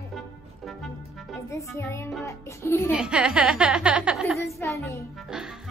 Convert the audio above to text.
Is this helium? This is funny.